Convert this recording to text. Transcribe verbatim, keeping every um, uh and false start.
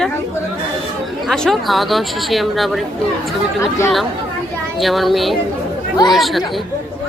আসো। খাওয়া দাওয়া শেষে আমরা আবার একটু ছবি টবি তুললাম, যে আমার মেয়ে বউয়ের সাথে।